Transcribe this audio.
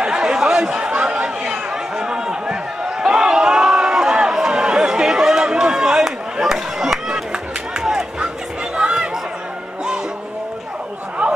Der steht doch in der Mitte frei.